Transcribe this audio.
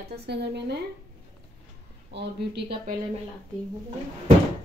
था इसके अंदर मैंने। और ब्यूटी का पहले मैं लाती हूँ।